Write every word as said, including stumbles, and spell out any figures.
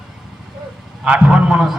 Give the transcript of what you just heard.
आठवण म्हणून.